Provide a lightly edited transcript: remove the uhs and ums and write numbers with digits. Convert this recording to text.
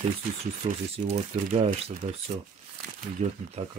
Иисус Христос, если его отвергаешь, тогда все идет не так, как